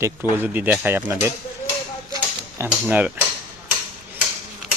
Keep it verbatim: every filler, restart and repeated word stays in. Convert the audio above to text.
একটু যদি দেখাই আপনাদের, আপনার।